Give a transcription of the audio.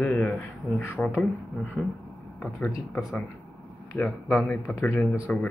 Иә, менің шотым. Подтвердить басамын. Иә, данные подтверждение жасау керек.